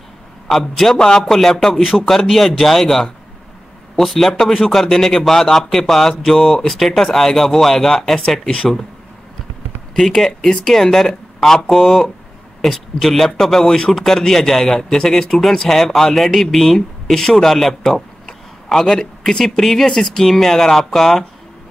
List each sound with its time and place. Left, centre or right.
0.5 s speech: centre
0.9 s speech: centre
1.2 s speech: centre
9.9 s speech: centre